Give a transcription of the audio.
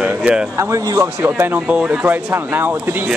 Yeah. And you obviously got Ben on board, a great talent. Now, did he?